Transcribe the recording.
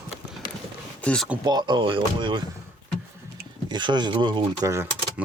Тиску оливи. І щось двигун каже.